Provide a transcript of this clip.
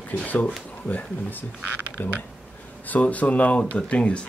Okay, so wait, let me see. Never mind. So now the thing is